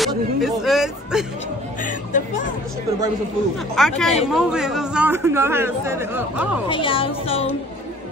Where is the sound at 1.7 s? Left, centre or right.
Left.